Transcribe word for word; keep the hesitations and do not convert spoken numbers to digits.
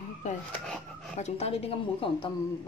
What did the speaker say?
Và chúng ta đưa đi ngâm muối khoảng tầm.